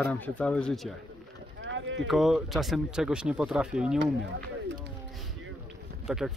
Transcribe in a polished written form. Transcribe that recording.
Staram się całe życie. Tylko czasem czegoś nie potrafię i nie umiem. Tak jak